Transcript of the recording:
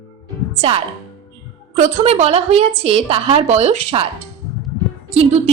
4। প্রথমে বলা হইয়াছে তাহার বয়স 60, কিন্তু।